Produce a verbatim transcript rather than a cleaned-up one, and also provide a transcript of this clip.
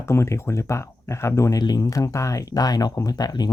กับมือถือคุณหรือเปล่านะครับ ดูในลิงก์ข้างใต้ได้เนาะผมแปะลิงก์